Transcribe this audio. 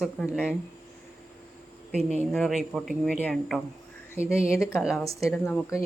സുഖമല്ലേ? പിന്നെ ഇന്നൊരു റീപോട്ടിങ് വീഡിയോ ആണ് കേട്ടോ. ഇത് ഏത് കാലാവസ്ഥയിലും നമുക്ക്.